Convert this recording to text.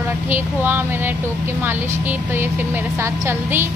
थोड़ा ठीक हुआ, मैंने ट्यूब की मालिश की तो ये फिर मेरे साथ चल दी।